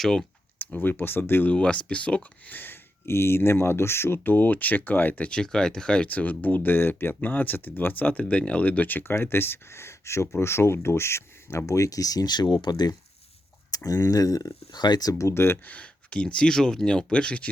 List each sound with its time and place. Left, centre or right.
0.0 s speech: centre
0.6 s speech: left
1.5 s speech: centre
2.5 s speech: left
13.7 s speech: left
15.3 s speech: left
15.6 s speech: left